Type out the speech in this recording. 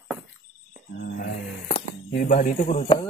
Di bawah itu kudu.